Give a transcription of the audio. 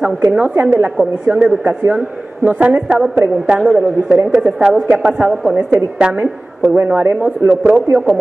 Aunque no sean de la Comisión de Educación, nos han estado preguntando de los diferentes estados qué ha pasado con este dictamen. Pues bueno, haremos lo propio como